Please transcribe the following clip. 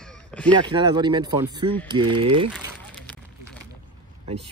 China-Knaller-Sortiment von Funke. Ein